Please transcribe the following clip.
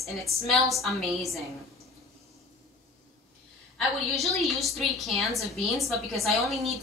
And it smells amazing. I would usually use 3 cans of beans, but because I only need